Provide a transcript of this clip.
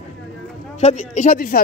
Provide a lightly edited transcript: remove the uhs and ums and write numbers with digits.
Xa ti.